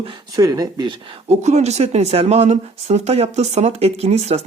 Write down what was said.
Söylenebilir. Okul öncesi öğretmeni Selma Hanım sınıfta yaptığı sanat etkinliği sırasında